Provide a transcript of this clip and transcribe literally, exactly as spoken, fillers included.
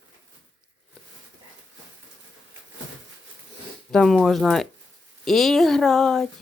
Там можна і грати.